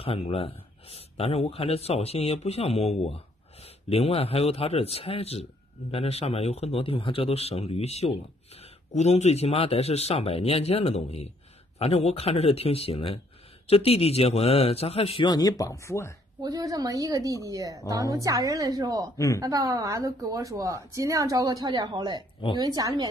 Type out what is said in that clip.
看出来，但是我看这造型也不像蘑菇啊。另外还有它这材质，你看这上面有很多地方这都生绿锈了，古董最起码得是上百年前的东西。反正我看着是挺新的。这弟弟结婚，咋还需要你帮扶啊？我就这么一个弟弟，当初嫁人的时候，俺爸爸妈妈都跟我说，尽量找个条件好的，因为家里面。